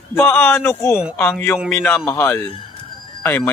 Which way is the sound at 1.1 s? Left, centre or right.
Centre.